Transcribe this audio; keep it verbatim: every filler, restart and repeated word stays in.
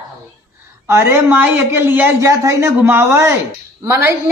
अरे माई, एके लिया जात है ना घुमावे। मनई।